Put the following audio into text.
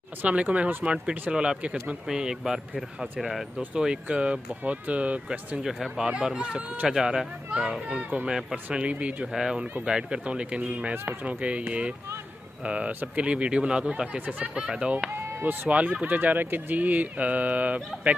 अस्सलाम वालेकुम, मैं हूं स्मार्ट पीटीसीएल वाला, आपकी खिदमत में एक बार फिर हाजिर है। दोस्तों, एक बहुत क्वेश्चन जो है बार बार मुझसे पूछा जा रहा है, उनको मैं पर्सनली भी जो है उनको गाइड करता हूं, लेकिन मैं सोच रहा हूं कि ये सबके लिए वीडियो बना दूं ताकि इससे सबको फ़ायदा हो। वो सवाल ये पूछा जा रहा है कि जी।